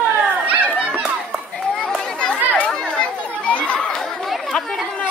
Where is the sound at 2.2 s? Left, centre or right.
Centre.